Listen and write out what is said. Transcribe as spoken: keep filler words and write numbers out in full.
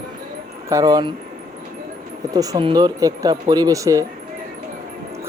কারণ এত সুন্দর একটা পরিবেশে।